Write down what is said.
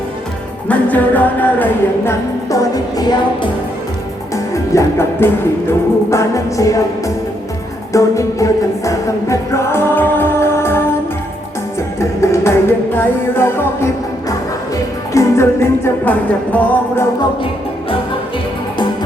มันจะร้อนอะไรอย่างนั้นตัวนิดเดียว อย่างกับพริกขี้หนูปานนั้นเชียว โดนนิดเดียวทั้งแสบทั้งเผ็ดร้อน จะเผ็ดยังไงยังไงเราก็กิน กินจะลิ้นจะพังจะพองเราก็กิน